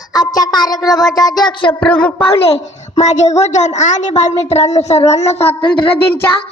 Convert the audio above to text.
आजच्या कार्यक्रमाचे अध्यक्ष, प्रमुख पाहुणे, माझे गुरुजन आणि बालमित्रांनो, सर्वांना स्वातंत्र्य दिनच्या.